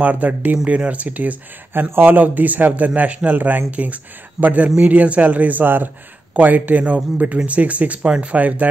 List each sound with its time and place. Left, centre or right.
0.0 s a man's voice: right
1.7 s a man's voice: right